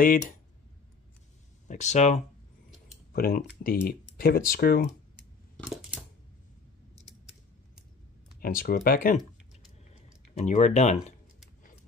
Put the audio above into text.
Blade, like so. Put in the pivot screw and screw it back in. And you are done.